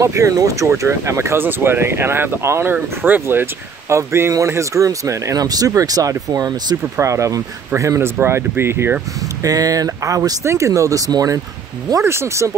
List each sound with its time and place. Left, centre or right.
0.0 s speech: right
0.7 s speech: right
3.9 s speech: right
6.8 s speech: right
9.4 s speech: right
12.0 s speech: right